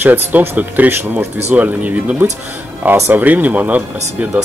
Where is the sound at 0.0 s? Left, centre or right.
Right.